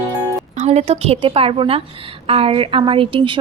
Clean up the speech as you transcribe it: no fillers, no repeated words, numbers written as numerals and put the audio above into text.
নাহলে তো খেতে পারবো না। আর আমার ইটিং।